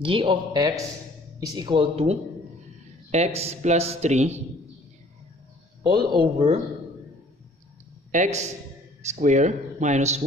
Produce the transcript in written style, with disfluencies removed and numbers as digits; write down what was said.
G of x is equal to x plus 3 all over x square minus.